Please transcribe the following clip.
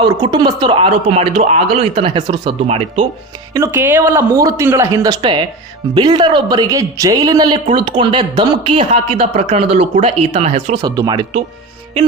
ಅವ್ರ ಕುಟುಂಬಸ್ಥರು ಆರೋಪ ಮಾಡಿದ್ರು. ಆಗಲೂ ಈತನ ಹೆಸರು ಸದ್ದು ಮಾಡಿತ್ತು. ಇನ್ನು ಕೇವಲ 3 ತಿಂಗಳ ಹಿಂದಷ್ಟೇ ಬಿಲ್ಡರ್ ಒಬ್ಬರಿಗೆ ಜೈಲಿನಲ್ಲಿ ಕುಳಿತುಕೊಂಡೇ ಧಮಕಿ ಹಾಕಿದ ಪ್ರಕರಣದಲ್ಲೂ ಕೂಡ ಈತನ ಹೆಸರು ಸದ್ದು ಮಾಡಿತ್ತು. ಇನ್ನು.